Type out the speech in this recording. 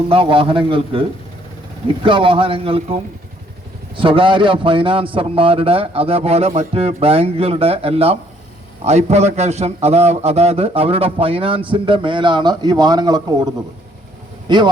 വാഹനങ്ങൾക്ക്, മിക്ക വാഹനങ്ങൾക്കും സ്വകാര്യ ഫൈനാൻസർമാരുടെ അതേപോലെ മറ്റ് ബാങ്കുകളുടെ എല്ലാം ഹൈപ്പോതക്കേഷൻ, അതായത് അവരുടെ ഫൈനാൻസിന്റെ മേലാണ് ഈ വാഹനങ്ങളൊക്കെ ഓടുന്നത്. ഈ